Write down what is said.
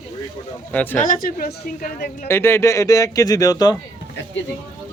আচ্ছা। বালাচু প্রসেসিং করে দেখগুলো। এটা এটা এটা 1 কেজি দেও তো। 1 কেজি।